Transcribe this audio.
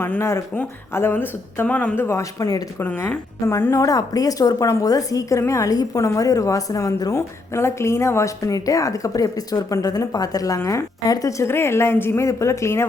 மண்ணாக இருக்கும். அதை வந்து சுத்தமாக நம்ம வந்து வாஷ் பண்ணி எடுத்துக்கணுங்க. அந்த மண்ணோட அப்படியே ஸ்டோர் பண்ணும்போது சீக்கிரமே அழுகி போன மாதிரி ஒரு வாசனை வந்துடும். நல்லா க்ளீனாக வாஷ் பண்ணிவிட்டு அதுக்கப்புறம் எப்படி ஸ்டோர் பண்ணுறதுன்னு பார்த்துடலாங்க. நான் எடுத்து வச்சுருக்கிற எல்லா இஞ்சியுமே இது போல் க்ளீனாக.